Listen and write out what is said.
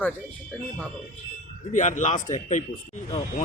যায় সেটা নিয়ে ভাবা উচিত। দিদি, আর লাস্ট একটাই প্রশ্ন।